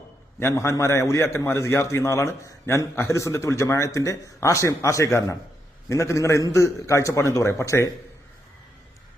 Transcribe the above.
ഞാൻ മഹാന്മാരായ ഔലിയാക്കന്മാരെ സിയാർത്ത് ചെയ്യുന്ന ആളാണ്. ഞാൻ അഹ്ലുസുന്നത്ത് വൽ ജമാഅത്തിന്റെ ആശയക്കാരനാണ്. നിങ്ങൾക്ക് നിങ്ങളുടെ എന്ത് കാഴ്ചപ്പാടെന്ന് പറയാം. പക്ഷേ